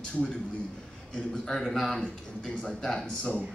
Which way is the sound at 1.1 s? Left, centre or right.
Centre.